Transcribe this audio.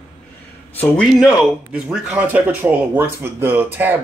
So we know this Recontact controller works for the